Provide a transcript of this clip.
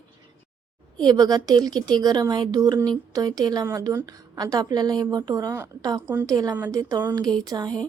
हे बघा, तेल किती गरम आहे, धूर निघतोय तेलामधून. आता आपल्याला हे भटुरं टाकून तेलामध्ये तळून घ्यायचं आहे.